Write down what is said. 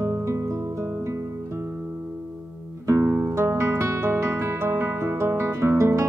(no speech)